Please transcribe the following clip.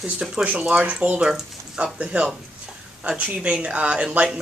Is to push a large boulder up the hill, achieving enlightenment.